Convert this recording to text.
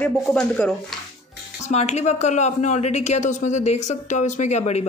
Book को बंद करो, स्मार्टली वर्क कर लो, आपने ऑलरेडी किया तो उसमें से देख सकते हो आप, इसमें क्या बड़ी बात।